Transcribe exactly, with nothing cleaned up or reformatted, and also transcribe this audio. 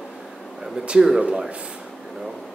uh, material life, you know.